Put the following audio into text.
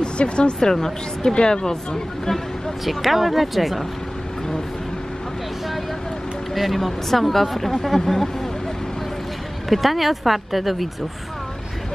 Idźcie w tą stronę, wszystkie białe wozy. Ciekawe dlaczego. Ja nie mogę. Są gofry. Pytanie otwarte do widzów.